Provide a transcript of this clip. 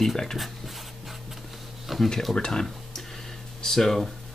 D vector. Okay, over time. So